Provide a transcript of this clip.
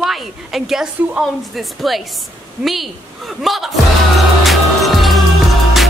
Hawaii. And guess who owns this place? Me. Mother.